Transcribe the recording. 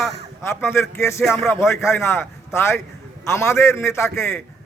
আপনাদের কেসে আমরা ভয় খাই না। তাই আমাদের নেতাকে।